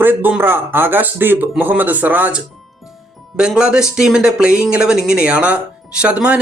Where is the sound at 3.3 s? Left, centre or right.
Centre.